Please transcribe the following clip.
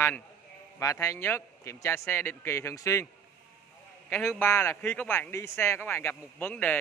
Và thay nhớt, kiểm tra xe định kỳ thường xuyên. Cái thứ ba là khi các bạn đi xe các bạn gặp một vấn đề.